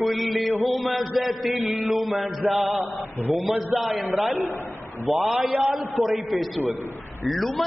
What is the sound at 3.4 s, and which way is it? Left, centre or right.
A man's voice, centre.